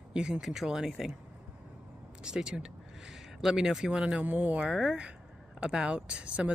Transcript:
You can control anything. Stay tuned. Let me know if you want to know more about some of